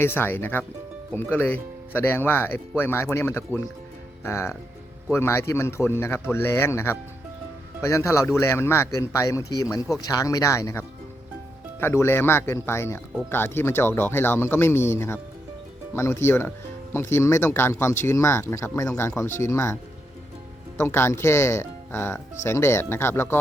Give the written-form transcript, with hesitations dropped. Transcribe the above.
ใส่นะครับ ผมก็เลยแสดงว่าไอ้กล้วยไม้พวกนี้มันตระกูล กล้วยไม้ที่มันทนนะครับ ทนแล้งนะครับ เพราะฉะนั้นถ้าเราดูแลมันมากเกินไปบางทีเหมือนพวกช้างไม่ได้นะครับ ถ้าดูแลมากเกินไปเนี่ย โอกาสที่มันจะออกดอกให้เรามันก็ไม่มีนะครับ มันบางทีมันไม่ต้องการความชื้นมากนะครับ ไม่ต้องการความชื้นมาก ต้องการแค่ แสงแดดนะครับ แล้วก็